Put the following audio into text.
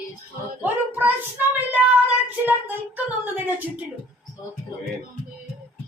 ഒരു പ്രശ്നമില്ലാതെ ചിലർ നിൽക്കുന്നുണ്ട് നിന്റെ ചുറ്റിലും.